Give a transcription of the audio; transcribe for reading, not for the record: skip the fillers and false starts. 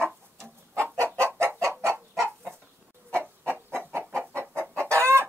(no speech)